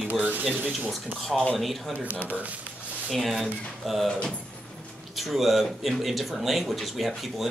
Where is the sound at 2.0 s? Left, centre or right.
Right.